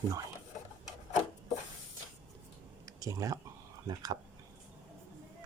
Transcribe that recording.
หน่อย เก่งแล้วนะครับ